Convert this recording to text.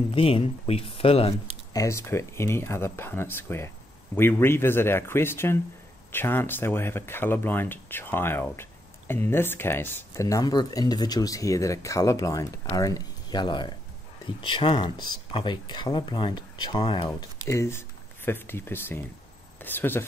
Then we fill in as per any other Punnet square. We revisit our question, chance they will have a colourblind child. In this case, the number of individuals here that are colourblind are in yellow. The chance of a colourblind child is 50%. This was a